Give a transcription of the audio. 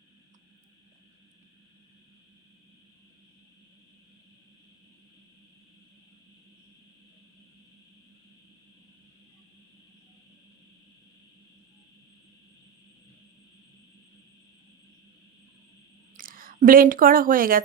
Blend করা হয়ে গেছে।